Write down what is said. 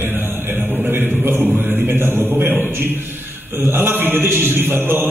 Era una vera e propria fune, non era di metallo come oggi. Alla fine decise di farlo.